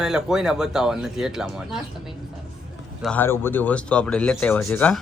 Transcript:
એટલે કોઈને બતાવવાનું નથી એટલા માટે. મસ્ત બન્યું, સરસ. તો સારું, બધી વસ્તુ આપણે લેતા આવ્યા છે કા?